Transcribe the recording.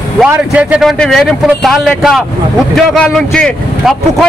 వారు చేసేటువంటి వేధింపులు తాళలేక ఉద్యోగాల నుంచి తప్పుకొని.